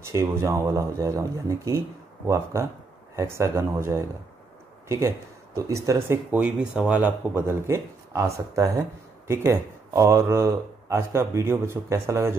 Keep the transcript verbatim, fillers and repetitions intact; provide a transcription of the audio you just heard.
छह भुजाओं वाला हो जाएगा, यानी कि वो आपका हेक्सागन हो जाएगा। ठीक है, तो इस तरह से कोई भी सवाल आपको बदल के आ सकता है। ठीक है, और आज का वीडियो बच्चों कैसा लगा?